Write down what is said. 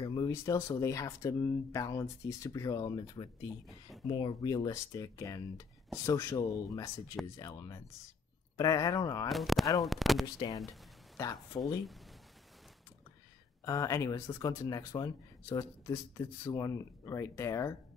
Movie still, so they have to balance these superhero elements with the more realistic and social messages elements. But I don't know. I don't understand that fully. Anyways, let's go on to the next one. So this is the one right there.